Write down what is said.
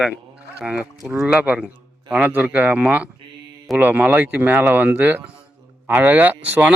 நாங்கள் ஃபுல்லாக பாருங்கள், வனதுர்க்கா அம்மா இவ்வளோ மலைக்கு மேலே வந்து அழகாக.